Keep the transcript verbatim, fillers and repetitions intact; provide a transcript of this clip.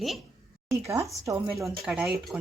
ಈಗ ಸ್ಟವ್ ಮೇಲೆ ಒಂದು ಕಡಾಯಿ ಇಟ್ಕೊಂಡು.